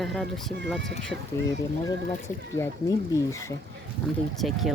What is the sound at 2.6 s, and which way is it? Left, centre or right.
Speech, centre.